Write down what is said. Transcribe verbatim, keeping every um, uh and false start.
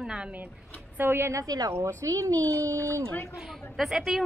Namin. So, yan na sila, oh, swimming. Tapos, ito yung